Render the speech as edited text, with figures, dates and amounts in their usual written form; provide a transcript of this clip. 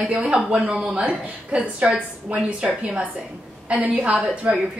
They only have one normal month because it starts when you start PMSing, and then you have it throughout your period.